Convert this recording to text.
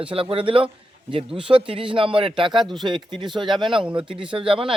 ফয়সলা করে দিল যে 230 নম্বরের টাকা 231ও যাবে না, 29ও যাবে না।